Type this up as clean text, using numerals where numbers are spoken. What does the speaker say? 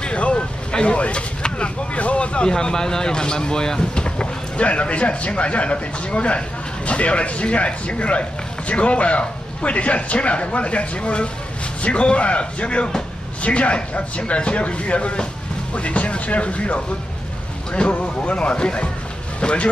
伊含慢啊，伊含慢卖啊。这六地啥1000块，这六地1000块，这条来1000啥，1000条来，1000块来啊！八地啥1000啦，我来这1000块，1000块来啊，1000秒，1000啥，1000来吹啊开开啊，我一千吹啊开开咯，我好好无按怎买来。